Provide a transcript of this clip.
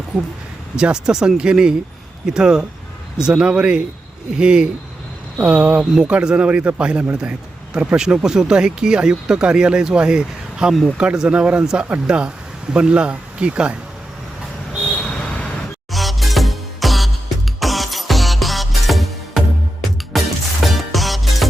खूप जास्त संख्येने इथं जनावरे हे मोकाट जनावरे इथं पाहायला मिळत आहेत. तर प्रश्न उपस्थित होत आहे की आयुक्त कार्यालय जो आहे हा मोकाट जनावरांचा अड्डा बनला की काय?